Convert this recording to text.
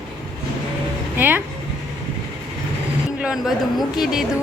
હે, લોન બધું મૂકી દીધું.